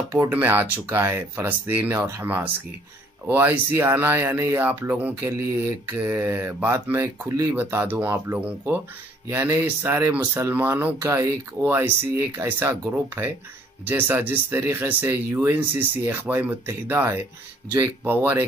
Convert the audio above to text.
Support में आ चुका है फ़लस्तीन और हमास की। OIC आना यानी ये आप लोगों के लिए एक बात मैं खुली बता दूं आप लोगों को, यानी सारे मुसलमानों का एक OIC एक ऐसा ग्रुप है जैसा जिस तरीके से UNCC अक़वाम मुत्तहिदा है जो एक पावर।